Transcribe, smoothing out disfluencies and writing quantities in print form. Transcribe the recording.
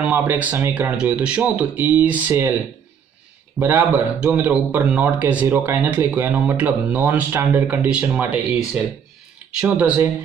આપણે એક સમીકરણ જોયું હતું. શું હતું? ઈ સેલ બરાબર, જો મિત્રો, ઉપર નોટ કે ઝીરો કાંઈ નથી લખ્યું, એનો મતલબ non standard condition માટે ઈ સેલ શું થશે?